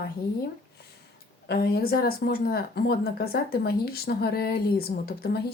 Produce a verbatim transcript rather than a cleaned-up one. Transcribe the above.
Магії, як зараз можна модно казати, магічного реалізму. Тобто магічний